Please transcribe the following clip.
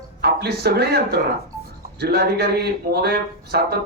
आपली सगळी यंत्रणा, जिल्हाधिकारी महोदय सातत्य.